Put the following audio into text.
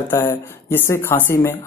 है, जिससे खांसी में।